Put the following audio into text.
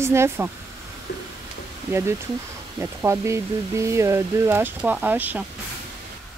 19. Il y a de tout. Il y a 3B, 2B, 2H, 3H.